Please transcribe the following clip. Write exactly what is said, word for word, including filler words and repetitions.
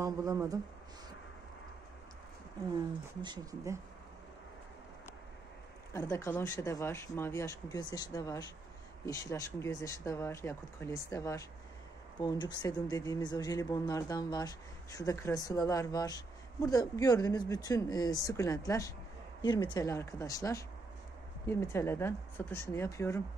Bulamadım. Ee, bu şekilde. Arada kalonşe de var. Mavi aşkın gözyaşı da var. Yeşil aşkın gözyaşı da var. Yakut kolyesi de var. Boncuk sedum dediğimiz o jelibonlardan var. Şurada krasulalar var. Burada gördüğünüz bütün e, sukulentler yirmi T L arkadaşlar. yirmi T L'den satışını yapıyorum.